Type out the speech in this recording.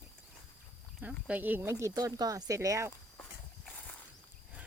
เหลืออีกไม่กี่ต้นก็เสร็จแล้ว